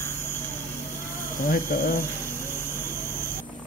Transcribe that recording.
Có hết cỡ.